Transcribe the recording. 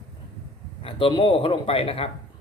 ตัวโม่เขาลงไปนะครับ